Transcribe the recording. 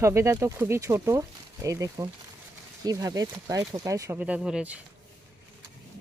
সবেদা তো খুবই ছোট, এই দেখুন কিভাবে থোকায় থোকায় সবেদা ধরেছে।